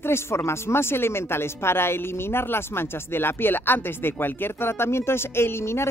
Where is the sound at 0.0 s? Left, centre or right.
Left.